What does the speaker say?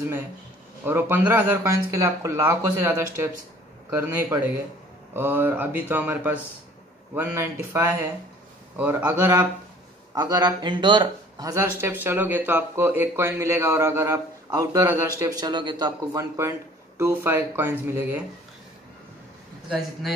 में। और वो 15,000 कॉइन्स के लिए आपको लाखों से ज़्यादा स्टेप्स करने ही पड़ेंगे। और अभी तो हमारे पास 195 है। और अगर आप इंडोर 1000 स्टेप्स चलोगे तो आपको एक कॉइन मिलेगा, और अगर आप आउटडोर 1000 स्टेप्स चलोगे तो आपको 1.25 कॉइन्स मिलेंगे। गाइस इतना।